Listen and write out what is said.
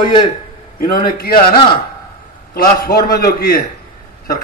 ये इन्होंने किया है ना, क्लास 4 में जो किए।